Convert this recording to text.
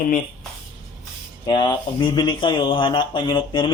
Kaya pag bibili kayo, hanapan nyo ng permit.